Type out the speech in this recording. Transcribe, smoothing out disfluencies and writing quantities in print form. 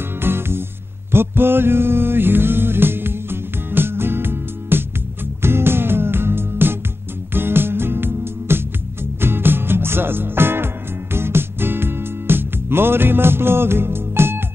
Po polju juri. A sad morima plovi.